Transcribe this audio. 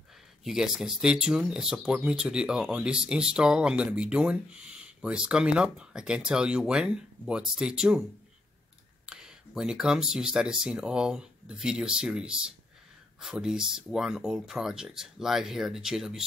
You guys can stay tuned and support me to the on this install I'm going to be doing. But it's coming up. I can't tell you when, but stay tuned. When it comes, you started seeing all the video series for this one old project live here at the JW.